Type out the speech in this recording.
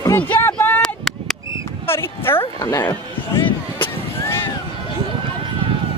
Good job, bud. Buddy, sir. I know.